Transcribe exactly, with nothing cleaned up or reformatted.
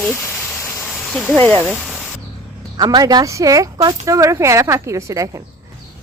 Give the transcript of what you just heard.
সিদ্ধ হয়ে যাবে। আমার গাছে কত বড় পেয়ারা ফাঁকি রয়েছে দেখেন।